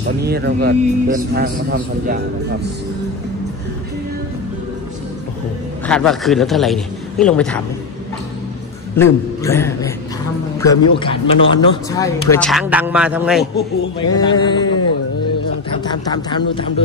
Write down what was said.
ตอนนี้เราก็เดินทางมาทำสัญญานะครับ โอ้โหคาดว่าคืนแล้วเท่าไหร่เนี่ยนี่ลงไปถาม ลืม เผื่อมีโอกาสมานอนเนาะ ใช่ เผื่อช้างดังมาทำไง โอ้โหไม่ขนาดนั้นหรอกครับ ถามดูถามดู